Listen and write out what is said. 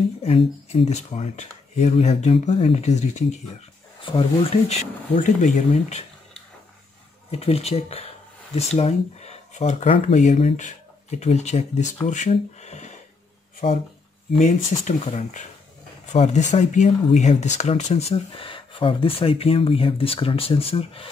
And in this point here we have jumper and it is reaching here. For voltage measurement, it will check this line. For current measurement, it will check this portion. For main system current, for this IPM we have this current sensor. For this IPM we have this current sensor.